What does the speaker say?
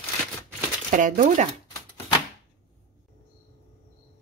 Pré-dourar.